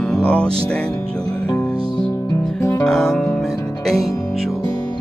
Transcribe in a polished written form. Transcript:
Los Angeles. I'm an angel.